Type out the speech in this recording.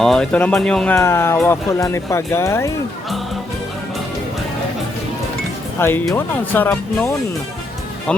Oh, ito naman yung waffle ni Pagay. Ayun, ang sarap nun.